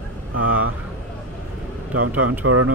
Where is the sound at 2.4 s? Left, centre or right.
Right.